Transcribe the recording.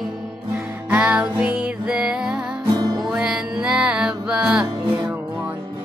I'll be there whenever you want.